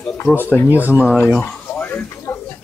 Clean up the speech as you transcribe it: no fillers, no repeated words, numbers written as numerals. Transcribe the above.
Просто не знаю.